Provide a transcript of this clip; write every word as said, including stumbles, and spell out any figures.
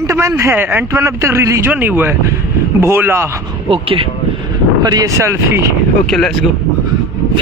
Ant-Man है, Ant-Man अभी तक रिलीज नहीं हुआ है। भोला, ओके। और ये selfie, okay let's go.